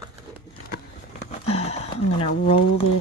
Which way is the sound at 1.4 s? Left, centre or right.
Left.